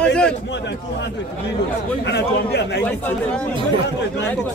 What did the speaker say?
More than 200 million. Anatuambia 93.